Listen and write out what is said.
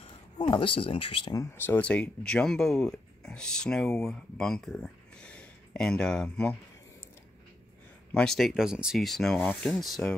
Wow, this is interesting. So it's a jumbo snow bunker. And, well, my state doesn't see snow often, so.